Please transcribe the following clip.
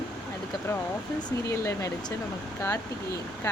அதுக்கப்புறம் ஆஃபீஸ் சீரியலில் நடித்த நம்ம கார்த்திகேயன்.